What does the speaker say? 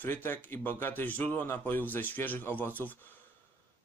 Frytek i bogate źródło napojów ze świeżych owoców.